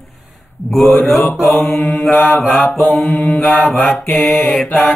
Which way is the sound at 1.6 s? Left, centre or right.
Left.